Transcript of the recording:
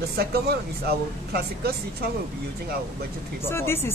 The second one is our classical Sichuan. We'll be using our vegetable oil. So this is